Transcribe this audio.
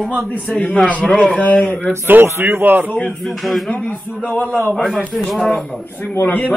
Soğuk suyu var. Soğuk su, buz gibi su, la vallahi, vallahi.